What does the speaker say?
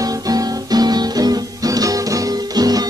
(no speech)